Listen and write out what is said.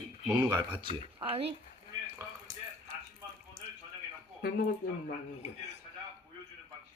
먹는 거 봤지? 아니. 배 먹을 때는 많은 거.